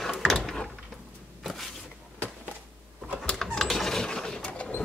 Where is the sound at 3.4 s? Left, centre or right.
Centre.